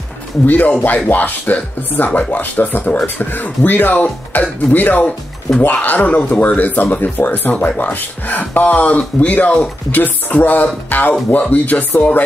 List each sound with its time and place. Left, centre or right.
0.5 s speech: left